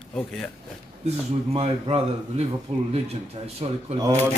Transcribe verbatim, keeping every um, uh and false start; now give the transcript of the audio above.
Okay, yeah. This is with my brother, the Liverpool legend. I sorry call him. Oh.